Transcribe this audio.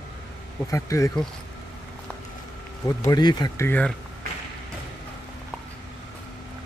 वो फैक्ट्री देखो, बहुत बड़ी फैक्ट्री यार।